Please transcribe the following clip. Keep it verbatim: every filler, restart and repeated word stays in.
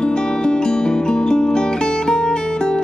(no speech)